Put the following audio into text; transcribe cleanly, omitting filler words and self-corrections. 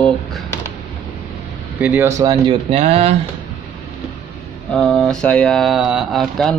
Video selanjutnya saya akan